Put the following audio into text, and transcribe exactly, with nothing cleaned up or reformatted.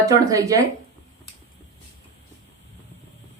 કચણ થઈ જાય.